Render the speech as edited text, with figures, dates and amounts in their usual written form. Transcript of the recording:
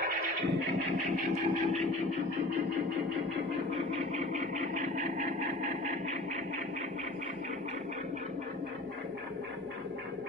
(no speech)